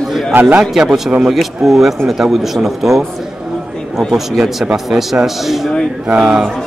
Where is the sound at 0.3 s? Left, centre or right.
Right.